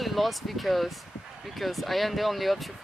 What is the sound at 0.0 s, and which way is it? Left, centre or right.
Speech, centre.